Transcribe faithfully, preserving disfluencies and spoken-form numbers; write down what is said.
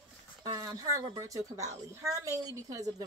Um, her and Roberto Cavalli. Her mainly because of the